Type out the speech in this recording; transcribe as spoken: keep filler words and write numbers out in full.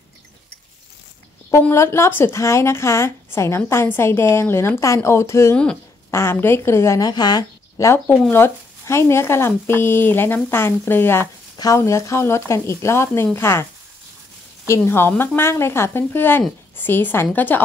ปรุงรสรอบสุดท้ายนะคะใส่น้ำตาลทรายแดงหรือน้ำตาลโอทึงตามด้วยเกลือนะคะแล้วปรุงรสให้เนื้อกะหล่ำปีและน้ำตาลเกลือเข้าเนื้อเข้ารสกันอีกรอบนึงค่ะ กลิ่นหอมมากๆเลยค่ะเพื่อนๆสีสันก็จะ